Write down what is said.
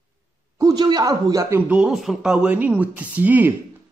كون جاو يعرفوا يعطيهم دروس في القوانين والتسيير.